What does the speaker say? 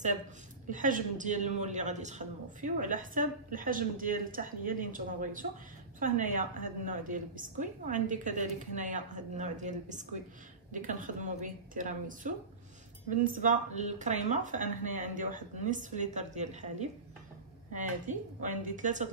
حساب الحجم ديال ال moule اللي غادي تخدموا فيه وعلى حساب الحجم ديال التحلية اللي نتوما بغيتو. فهنايا هذا النوع ديال البسكوي، وعندي كذلك هنايا هذا النوع ديال البسكوي اللي كنخدموا به التيراميسو. بالنسبة للكريمه فأنا هنايا عندي واحد نصف لتر ديال الحليب هادي، وعندي 3.